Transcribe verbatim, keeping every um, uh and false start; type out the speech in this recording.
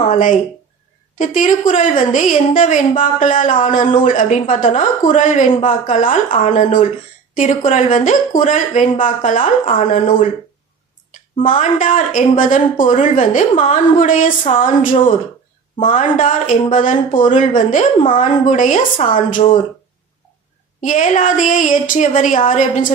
மாலை. திருக்குறள் வந்து எந்த வெண்பாக்களால் ஆன நூல் அப்படின்னு பார்த்தோம்னா குறள் வெண்பாக்களால் ஆன நூல். திருக்குறள் வந்து குறள் வெண்பாக்களால் ஆன நூல். மாண்டார் என்பதன் பொருள் வந்து மாண்புடைய சான்றோர். மாண்டார் என்பதன் பொருள் வந்து மாண்புடைய சான்றோர். ஏலாதியை இயற்றியவர் யாரு அப்படின்னு.